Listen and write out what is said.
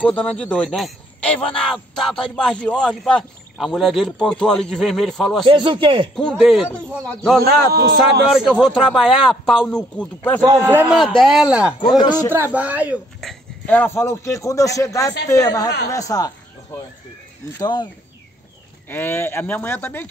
Ficou dando de doido, né? Ei, Vanaldo, tá debaixo de ordem, pá. A mulher dele pontou ali de vermelho e falou assim. Fez o quê? Com o dedo. Nonato, tu sabe a hora que eu vou trabalhar, pau no cu. Tu presta Problema dela. Eu não trabalho. Ela falou que quando eu chegar é pena, vai começar. Então, a minha mulher também.